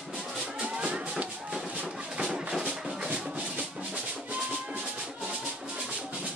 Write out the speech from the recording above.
(no speech)